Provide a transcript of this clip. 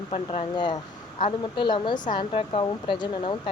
பண்ணுறாங்க. அது மட்டும் இல்லாமல் சாண்ட்ராக்காவும் பிரஜனனாவும்.